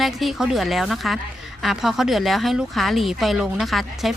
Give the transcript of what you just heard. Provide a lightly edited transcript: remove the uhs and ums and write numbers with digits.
แรกที่เขาเดือดแล้วนะคะ พอเขาเดือดแล้วให้ลูกค้าหรี่ไฟลงนะคะ ใช้